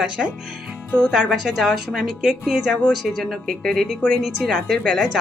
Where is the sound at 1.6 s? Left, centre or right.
Centre.